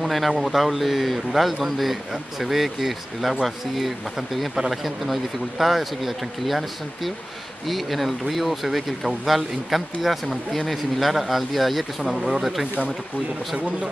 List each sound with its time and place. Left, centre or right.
0.0 s a sound: centre
0.4 s speech: centre
12.0 s speech: centre
12.3 s speech: centre